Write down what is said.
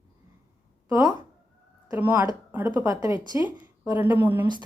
இப்போது திரும்ப அடுப்பு பற்ற வச்சு ஒரு 2-3 நிமிஷத்துக்கு.